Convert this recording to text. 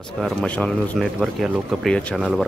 नमस्कार, मशाल news network या लोकप्रिय चॅनलवर.